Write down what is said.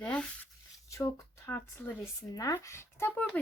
Çok tatlı resimler. Kitap.